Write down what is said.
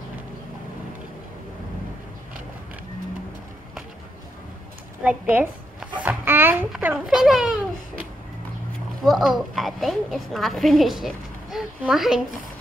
Like this. And I'm finished. Whoa, I think it's not finished. Mine.